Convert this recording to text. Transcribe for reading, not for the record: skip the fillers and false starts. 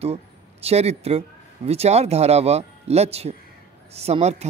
चरित्र, विचारधारा व लक्ष्य समर्थन।